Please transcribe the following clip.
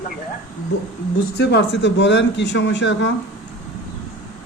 বুঝতে পারছি তো, বলেন কি সমস্যা এখন?